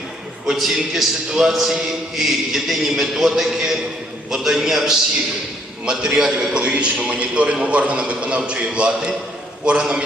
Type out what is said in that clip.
Оцінки ситуації і єдині методики подання всіх матеріалів екологічного моніторингу органам виконавчої влади, органам.